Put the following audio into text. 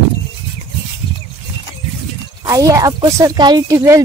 आइए आपको सरकारी ट्यूबवेल।